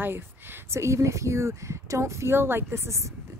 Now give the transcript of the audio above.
Life. So even if you don't feel like this is